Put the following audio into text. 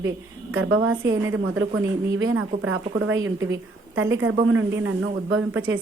గర్భవాసి అయినది మొదలుకొని నీవే నాకు ప్రాపకుడవై ఉంటివి. తల్లి గర్భము నుండి నన్ను ఉద్భవింపచేసి.